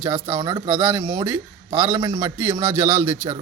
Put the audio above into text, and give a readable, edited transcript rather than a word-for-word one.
చేస్తా ఉన్నాడు. ప్రధాని మోడీ పార్లమెంట్ మట్టి యమునా జలాలు తెచ్చారు.